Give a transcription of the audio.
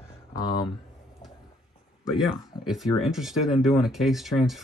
But yeah, if you're interested in doing a case transfer